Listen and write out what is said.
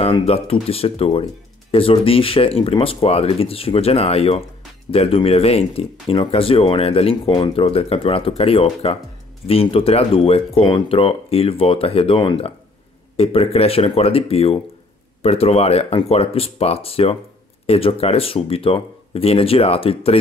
Da tutti i settori. Esordisce in prima squadra il 25 gennaio del 2020 in occasione dell'incontro del campionato Carioca vinto 3-2 contro il Volta Redonda, e per crescere ancora di più, per trovare ancora più spazio e giocare subito, viene girato il